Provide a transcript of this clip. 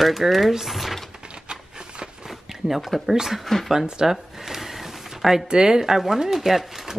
Burgers, nail clippers, fun stuff. I wanted to get